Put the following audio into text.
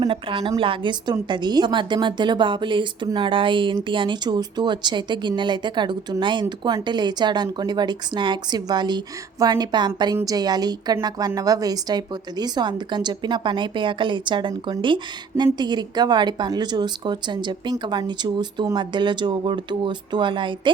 మన ప్రాణం లాగేస్తుంటుంది. మధ్య మధ్యలో బాబు లేస్తున్నాడా ఏంటి అని చూస్తూ వచ్చి అయితే గిన్నెలు అయితే కడుగుతున్నా. ఎందుకు అంటే లేచాడు అనుకోండి వాడికి స్నాక్స్ ఇవ్వాలి, వాడిని ప్యాంపరింగ్ చేయాలి, ఇక్కడ నాకు 1 అవర్ వేస్ట్ అయిపోతుంది. సో అందుకని చెప్పి నా పని అయిపోయాక లేచాడు అనుకోండి నేను తీరిగ్గా వాడి పనులు చూసుకోవచ్చు అని చెప్పి ఇంకా వాడిని చూస్తూ మధ్యలో జోగొడుతూ వస్తూ అలా అయితే.